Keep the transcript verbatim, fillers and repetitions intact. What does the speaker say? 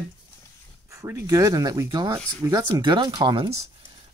Pretty good in that we got we got some good uncommons.